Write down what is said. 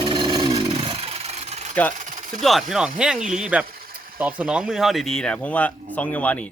ก็สุดยอดพี่น้องแห้งอีหลีแบบตอบสนองมือเฮาได้ดีนะผมว่าสองจังหวะนี่